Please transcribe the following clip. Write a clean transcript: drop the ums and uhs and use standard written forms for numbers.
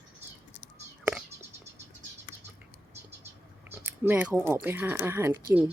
แม่คงออกไปหาอาหารกิน